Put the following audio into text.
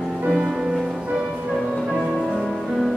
(no speech)